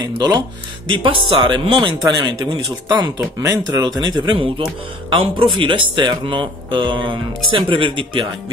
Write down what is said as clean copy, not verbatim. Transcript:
Di passare momentaneamente, quindi soltanto mentre lo tenete premuto, a un profilo esterno sempre per DPI.